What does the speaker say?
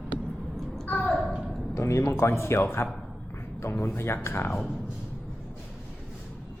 ตรงนี้มังกรเขียวครับ ตรงนู้นพยัคฆ์ขาว